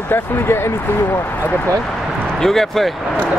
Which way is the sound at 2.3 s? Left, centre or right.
Centre.